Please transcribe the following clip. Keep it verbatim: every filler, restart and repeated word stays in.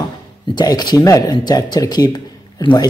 نتاع اكتمال نتاع التركيب المعد.